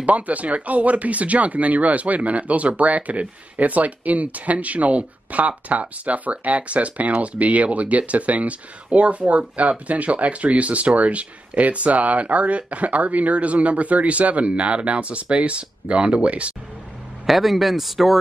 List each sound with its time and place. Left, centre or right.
0.0 s speech: right
17.3 s speech: centre